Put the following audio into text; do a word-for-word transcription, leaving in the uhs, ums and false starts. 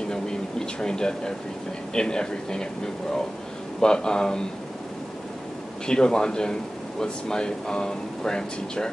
You know, we, we trained at everything, in everything at New World. But um, Peter London was my um, Graham teacher.